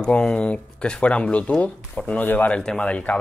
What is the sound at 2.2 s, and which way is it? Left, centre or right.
Speech, left.